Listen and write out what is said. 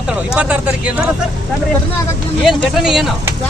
26 ತಾರೀಕು ಏನು? ಏನ್ ಘಟನೆ ಏನು?